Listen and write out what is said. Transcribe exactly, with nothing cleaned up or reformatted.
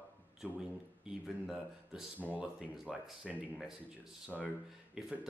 Doing even the, the smaller things like sending messages. So if it